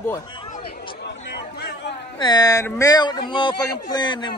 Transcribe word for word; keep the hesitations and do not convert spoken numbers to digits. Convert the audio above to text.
Boy. Man, the man with the motherfucking plan, them.